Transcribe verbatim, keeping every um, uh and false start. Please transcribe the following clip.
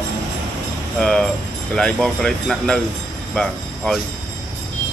អឺកន្លែងបងស្រីស្នាក់នៅបាទឲ្យ។